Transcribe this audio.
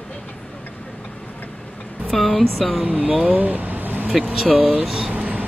Found some more pictures.